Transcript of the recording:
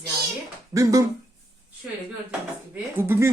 Yani. Bim bim. Şöyle gördüğünüz gibi. Bu bim.